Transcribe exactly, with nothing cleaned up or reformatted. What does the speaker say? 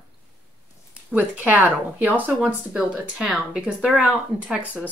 with cattle. He also wants to build a town because they're out in Texas.